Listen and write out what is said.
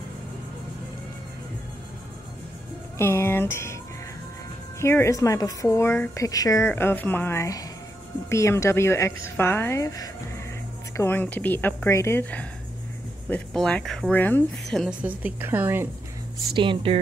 And here is my before picture of my BMW X5. It's going to be upgraded with black rims, and this is the current standard.